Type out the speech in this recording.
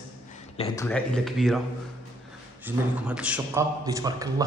اللي عندهم عائلة كبيرة، جبنا لكم هاد الشقة اللي تبارك الله.